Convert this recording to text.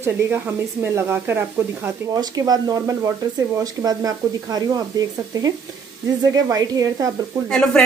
चलेगा, हम इसमें लगाकर आपको दिखाते हैं। वॉश के बाद, नॉर्मल वाटर से वॉश के बाद मैं आपको दिखा रही हूँ, आप देख सकते हैं जिस जगह वाइट हेयर था बिल्कुल। हेलो।